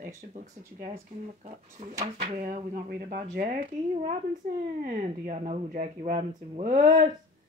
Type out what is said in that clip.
Extra books that you guys can look up to as well. We're going to read about Jackie Robinson. Do y'all know who Jackie Robinson was?